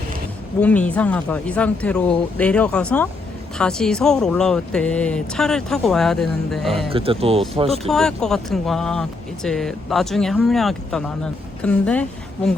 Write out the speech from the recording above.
몸이 이상하다. 이 상태로 내려가서 다시 서울 올라올 때 차를 타고 와야 되는데 아, 그때 또 토할 수도 또 토할 것 같은 거야. 이제 나중에 합류하겠다 나는. 근데 뭔가.